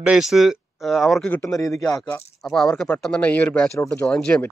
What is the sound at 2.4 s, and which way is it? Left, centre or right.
Speech, centre.